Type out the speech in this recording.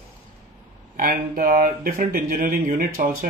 And different engineering units also